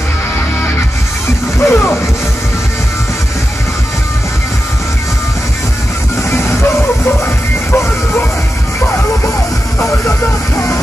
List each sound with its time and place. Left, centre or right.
1.6 s speech: left
6.3 s music: left
7.7 s music: left
9.8 s music: left